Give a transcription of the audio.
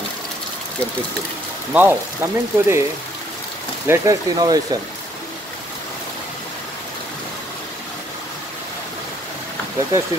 You can fix it. Now coming to the latest innovation. Latest